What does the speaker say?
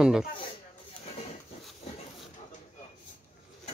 সুন্দর।